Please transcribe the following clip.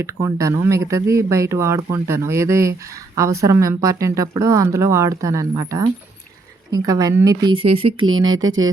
పెట్టుకుంటాను. మిగతాది బయట వాడుకుంటాను. ఏదో అవసరం ఇంపార్టెంట్ అప్పుడు అందులో వాడుతాననమాట. ఇంకా అవన్నీ తీసేసి క్లీన్ అయితే.